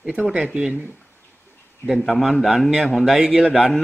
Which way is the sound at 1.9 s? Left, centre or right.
Centre.